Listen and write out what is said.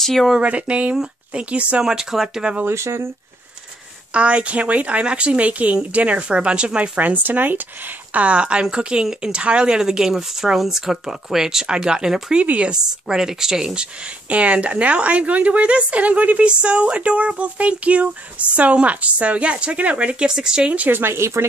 Your Reddit name. Thank you so much, Collective Evolution. I can't wait. I'm actually making dinner for a bunch of my friends tonight. I'm cooking entirely out of the Game of Thrones cookbook, which I'd gotten in a previous Reddit exchange. And now I'm going to wear this, and I'm going to be so adorable. Thank you so much. So yeah, check it out. Reddit Gifts Exchange. Here's my apron.